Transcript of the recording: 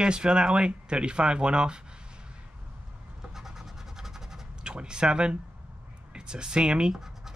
Guys feel that way? 35, one off. 27. It's a Sammy.